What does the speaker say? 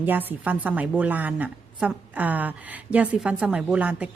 ยาสีฟันสมัยโบราณน่ะ ยาสีฟันสมัยโบราณแต่